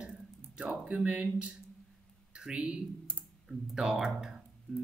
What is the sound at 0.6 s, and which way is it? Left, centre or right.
Speech, right.